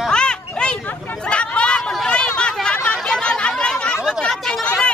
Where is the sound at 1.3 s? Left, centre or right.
Centre.